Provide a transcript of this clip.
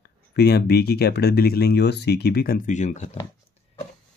फिर यहाँ बी की कैपिटल भी लिख लेंगे और सी की भी, कंफ्यूजन खत्म।